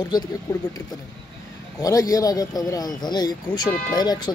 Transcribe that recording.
ಜೊತೆಗೆ ಕೂಡಿಬಿಟ್ಟಿರ್ತಾನೆ. ಕೊನೆಗೆ ಏನಾಗುತ್ತೆ ಅಂದರೆ ಆ ತಲೆ ಕ್ರೂಷಲ್ ಕ್ಲೈಮ್ಯಾಕ್ಸ್.